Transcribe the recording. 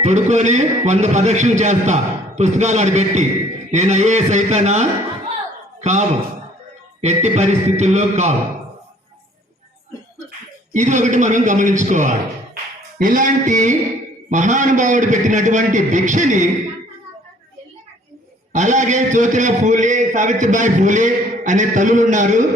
పడుకొని 100 ప్రదక్షిణ చేస్తా, పుస్తకాలు ఆడబెట్టి నేను ఐఏఎస్ అయితానా? కావు, ఎట్టి పరిస్థితుల్లో కావు. ఇది ఒకటి మనం గమనించుకోవాలి. ఇలాంటి మహానుభావుడు పెట్టినటువంటి భిక్షని అలాగే జ్యోతిరావు పూలే, సావిత్రిబాయి పూలే అనే తల్లులు ఉన్నారు.